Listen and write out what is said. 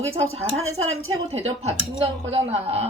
거기서 잘하는 사람이 최고 대접 받는다는 거잖아.